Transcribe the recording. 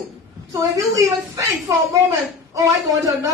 So if you even think for a moment, oh, I go into another